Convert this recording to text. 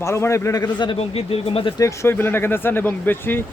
ভালো মানের ব্লেন্ডার কিনতে চান এবং কি দীর্ঘমেয়াদে টেকসই ব্লেন্ডার কিনতে চান এবং বেশি।